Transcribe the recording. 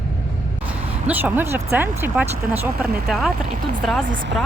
Ну що, ми вже в центрі, бачите наш оперний театр, і тут зразу справа.